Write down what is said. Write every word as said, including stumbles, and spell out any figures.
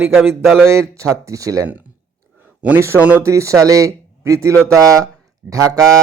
বালিকা বিদ্যালয়ের ছাত্রী ছিলেন। উনিশশো উনত্রিশ সালে প্রীতিলতা ঢাকা।